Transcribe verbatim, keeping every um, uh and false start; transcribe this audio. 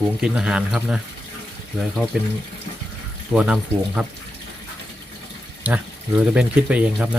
ฝูงกินอาหารครับนะ หรือให้เขาเป็น ตัวนำฝูงครับ นะหรือจะเป็นคิดไปเองครับนะ